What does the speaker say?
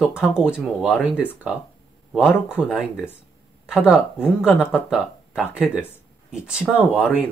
と韓国人も悪いんですか？悪くないんです。ただ運がなかっただけです。一番悪い。